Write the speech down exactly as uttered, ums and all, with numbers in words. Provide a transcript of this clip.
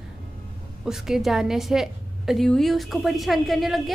उसके जाने से रियू ही उसको परेशान करने लग गया।